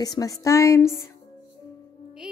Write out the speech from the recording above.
Christmas times.